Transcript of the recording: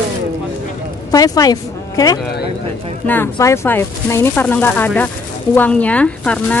5 5, oke? Nah, 5 5. Nah, ini karena nggak ada uangnya, karena